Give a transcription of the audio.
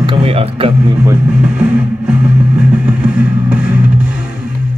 Аркадный бой.